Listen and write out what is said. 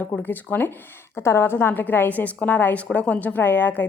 ఉడికించుకొని తర్వాత దాంట్లోకి రైస్ వేసుకొని ఆ రైస్ కూడా కొంచెం ఫ్రై అయ్యాక.